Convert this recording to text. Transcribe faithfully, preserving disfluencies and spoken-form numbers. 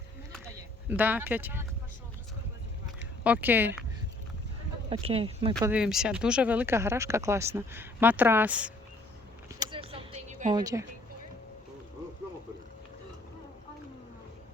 Да, п'ять. Окей. Окей, ми подивимося. Дуже велика гаражка, класна. Матрас. Одяг.